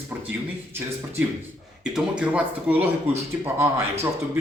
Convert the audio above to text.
Спортивний чи не спортивний. І тому керуватися такою логікою, що типу, ага, якщо автомобіль